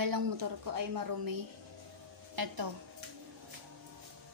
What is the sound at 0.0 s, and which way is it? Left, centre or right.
A woman's voice, right.